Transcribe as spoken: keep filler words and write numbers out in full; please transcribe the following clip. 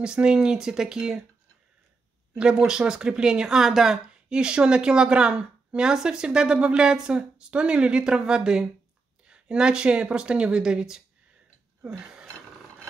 Мясные нити такие для большего скрепления. А, да, еще на килограмм мяса всегда добавляется сто миллилитров воды. Иначе просто не выдавить.